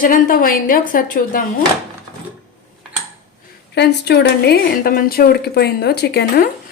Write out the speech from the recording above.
అంతా పోయింది, ఒకసారి చూద్దాము. ఫ్రెండ్స్ చూడండి ఎంత మంచిగా ఉడికిపోయిందో చికెన్.